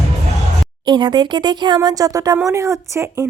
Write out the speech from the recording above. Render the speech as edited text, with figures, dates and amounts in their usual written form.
এনাদেরকে দেখে আমার যতটা মনে হচ্ছে।